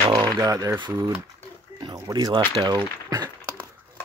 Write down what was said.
All got their food. Nobody's left out.